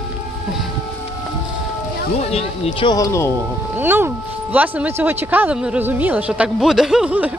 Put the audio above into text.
Ну, нічого нового. Ну, власне, ми цього чекали, ми розуміли, що так буде.